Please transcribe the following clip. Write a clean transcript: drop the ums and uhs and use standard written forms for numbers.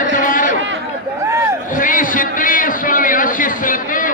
వారు శ్రీ సిద్ధయ్య స్వామి ఆశీస్సులతో.